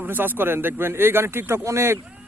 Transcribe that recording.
আপনি সার্চ করেন, দেখবেন এই গানে টিকটক অনেক।